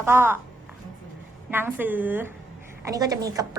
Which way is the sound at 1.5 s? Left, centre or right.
Centre.